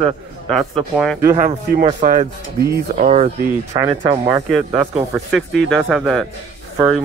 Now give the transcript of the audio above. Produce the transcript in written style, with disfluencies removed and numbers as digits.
That's the point. Do have a few more slides. These are the Chinatown Market. That's going for 60. Does have that furry.